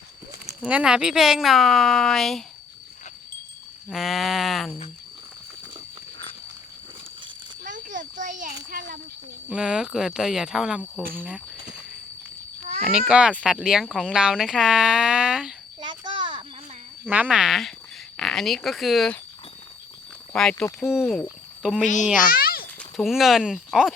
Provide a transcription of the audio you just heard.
งั้นหาพี่เพลงหน่อย นั่น มันเกือบตัวใหญ่เท่าลำโขง เนื้อเกิดตัวใหญ่เท่าลำโขงนะ อันนี้ก็สัตว์เลี้ยงของเรานะคะ แล้วก็หมาหมา หมาหมาอ่ะอันนี้ก็คือ ควายตัวผู้ ตัวเมีย ถุงเงินอ๋อ